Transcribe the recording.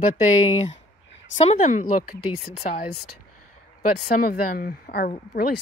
But some of them look decent sized, but some of them are really